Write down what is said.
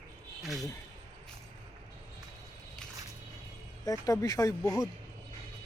এই যে একটা বিষয় বহুত।